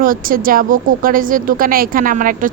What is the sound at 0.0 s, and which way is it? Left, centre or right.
A woman's voice, right.